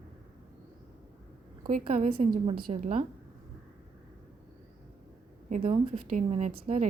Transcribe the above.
குயிக்காகவே செஞ்சு முடிச்சிடலாம். இதுவும் 15 மினிட்ஸில்.